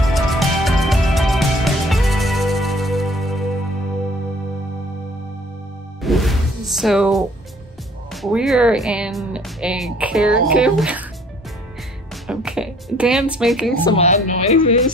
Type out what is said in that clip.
So we're in a caregiver. Okay, Dan's making some odd noises.